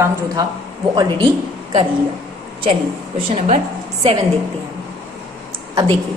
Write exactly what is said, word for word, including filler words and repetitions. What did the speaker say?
जो था वो ऑलरेडी कर लिया। चलिए question number seven देखते हैं। अब देखिए।